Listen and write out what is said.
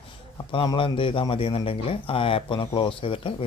അപ്പോൾ നമ്മൾ എന്ത് ചെയ്താൽ മതി എന്നുണ്ടെങ്കിൽ ആ ആപ്പ് ഒന്ന് ക്ലോസ് ചെയ്തിട്ട്.